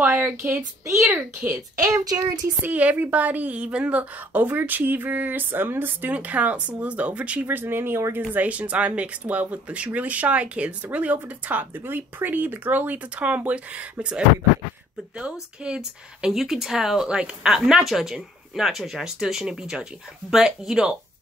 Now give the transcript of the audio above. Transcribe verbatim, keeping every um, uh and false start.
Choir kids, theater kids, A F J R T C, everybody, even the overachievers, some of the student counselors, the overachievers in any organizations. I mixed well with the really shy kids, the really over the top, the really pretty, the girly, the tomboys, I mixed with everybody. But those kids, and you could tell, like, I'm not judging, not judging, I still shouldn't be judging, but, you know,